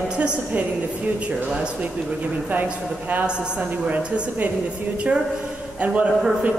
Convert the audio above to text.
Anticipating the future. Last week we were giving thanks for the past. This Sunday we're anticipating the future. And what a perfect